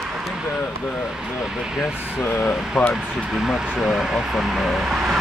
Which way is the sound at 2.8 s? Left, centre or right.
Centre.